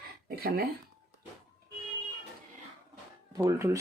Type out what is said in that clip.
এখানে ফুল টুল।